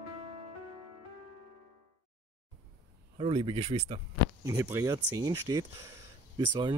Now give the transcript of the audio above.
Hallo liebe Geschwister, in Hebräer 10 steht, wir sollen